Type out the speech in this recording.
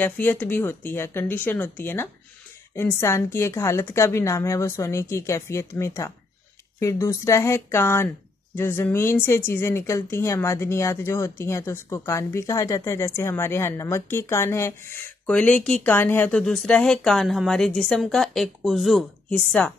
कैफियत भी होती है, कंडीशन होती है ना, इंसान की एक हालत का भी नाम है, वो सोने की कैफियत में था। फिर दूसरा है कान, जो ज़मीन से चीज़ें निकलती हैं, मादनियात जो होती हैं, तो उसको कान भी कहा जाता है। जैसे हमारे यहाँ नमक की कान है, कोयले की कान है। तो दूसरा है कान, हमारे जिस्म का एक उज़्व, हिस्सा।